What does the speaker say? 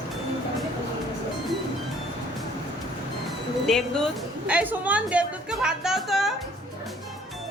দেবদূত, এই সুমন, দেবদূতকে ভাত দাও তো।